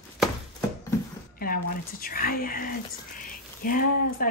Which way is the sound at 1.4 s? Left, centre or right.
Left.